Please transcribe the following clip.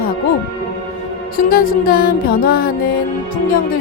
하고 순간순간 변화하는 풍경들.